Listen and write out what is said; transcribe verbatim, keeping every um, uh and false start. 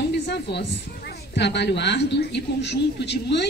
Bisavós. Trabalho árduo e conjunto de mãe.